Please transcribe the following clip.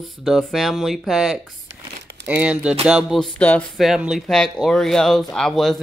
The family packs and the double stuffed family pack Oreos. I wasn't.